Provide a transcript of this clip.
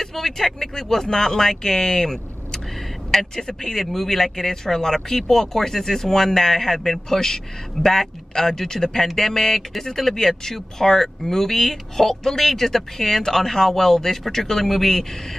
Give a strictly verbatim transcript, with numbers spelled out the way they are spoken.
This movie technically was not like a anticipated movie like it is for a lot of people. Of course, this is one that had been pushed back uh, due to the pandemic. This is gonna be a two-part movie. Hopefully, just depends on how well this particular movie